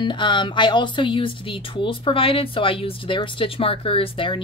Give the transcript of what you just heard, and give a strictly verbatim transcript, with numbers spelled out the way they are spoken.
Um, I also used the tools provided, so I used their stitch markers, their